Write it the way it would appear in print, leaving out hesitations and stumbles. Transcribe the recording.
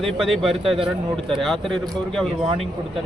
ಪದೇ ಪದೇ ಬರ್ತಾ ಇದಾರೆ ನೋಡ್ತಾರೆ. ಆ ಥರ ಇರೋರಿಗೆ ಅವ್ರು ವಾರ್ನಿಂಗ್ ಕೊಡ್ತಾರೆ.